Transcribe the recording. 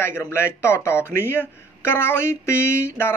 ករំលែកតៗគ្នាក្រោយពីតា